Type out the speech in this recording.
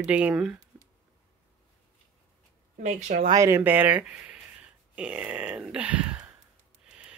Deem makes your lighting better. And